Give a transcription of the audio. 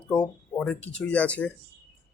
টোপ অনেক কিছুই আছে।